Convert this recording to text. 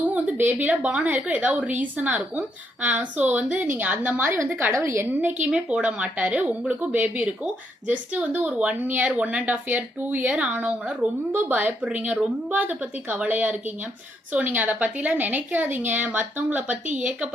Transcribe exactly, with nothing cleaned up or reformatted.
வந்து பேபிலாம் பார்ன் இருக்கும், ஏதாவது ஒரு ரீசனாக இருக்கும். ஸோ வந்து நீங்கள் அந்த மாதிரி வந்து கடவுள் என்றைக்குமே போட மாட்டார். உங்களுக்கும் பேபி இருக்கும். ஜஸ்ட்டு வந்து ஒரு one year, one and half year, two year ஆனவங்களாம் ரொம்ப பயப்படுறீங்க, ரொம்ப அதை பற்றி கவலையாக இருக்கீங்க. ஸோ நீங்கள் அதை பற்றிலாம் நினைக்காதீங்க. மற்றவங்கள பற்றி ஏக்க.